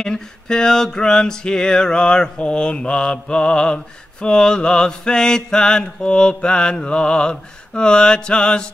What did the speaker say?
Pilgrims here our home above, full of faith and hope and love. Let us